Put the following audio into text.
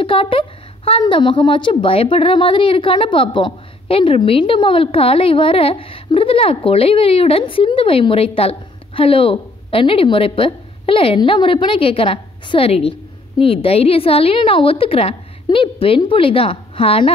காட்டு, அந்த முகமாச்சு பயப்படுற மாதிரி இருக்கான்னு பார்ப்போம் என்று மீண்டும் அவள் காலை வர மிருதுளா கொலை வெறியுடன் சிந்துவை முறைத்தாள். ஹலோ, என்னடி முறைப்பு? இல்லை என்ன முறைப்புன்னு கேட்குறேன். சரிடி, நீ தைரியசாலின்னு நான் ஒத்துக்கிறேன், நீ பெண் புலிதான். ஆனால்